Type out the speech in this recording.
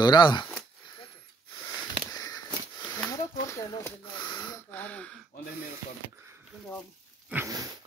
Dorado. Primero corte los ¿Dónde es mero corte? ¿Dónde vamos?